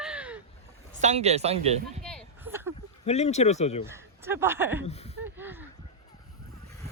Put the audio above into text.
쌍겔 쌍겔. 흘림체로 써줘. 제발.